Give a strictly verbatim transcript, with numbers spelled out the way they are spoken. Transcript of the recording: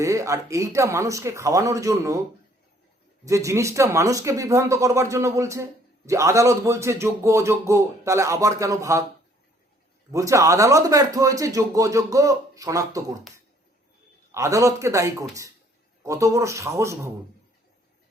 আর এইটা মানুষকে খাওয়ানোর জন্য, যে জিনিসটা মানুষকে বিভ্রান্ত করবার জন্য বলছে যে আদালত বলছে যোগ্য অযোগ্য, তাহলে আবার কেন ভাগ? বলছে আদালত ব্যর্থ হয়েছে যোগ্য অযোগ্য শনাক্ত করতে, আদালতকে দায়ী করছে। কত বড় সাহস ভাবুন।